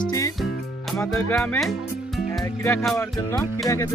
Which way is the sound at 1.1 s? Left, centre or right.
Centre.